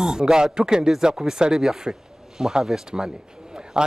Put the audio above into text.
Nga tukendeeza ku bisale byaffe mu Harvest Money.